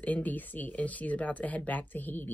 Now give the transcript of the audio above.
In DC, and she's about to head back to Haiti.